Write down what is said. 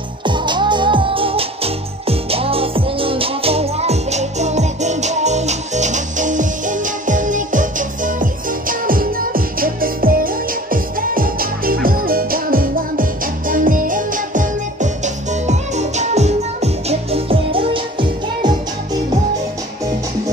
Oh, now I feel my life, babe, don't let me go. Mátame, mátame con tu sonrisa, bam, bam. Yo te espero, papi, do it, bam, bam. Mátame, mátame con tus palabras, bam, bam. Yo te quiero, papi, boy.